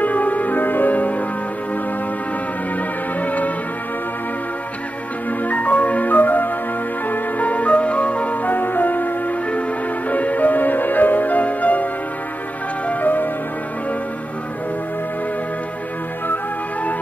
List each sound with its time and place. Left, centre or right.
0.0 s music: left
3.2 s music: left
5.4 s music: left
8.5 s music: left